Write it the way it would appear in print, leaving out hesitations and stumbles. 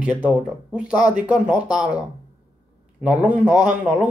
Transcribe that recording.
Nrhiav tau, kuv xav tias koj hnov tas lawm. Nom Loob hnov heev, Nom Loob.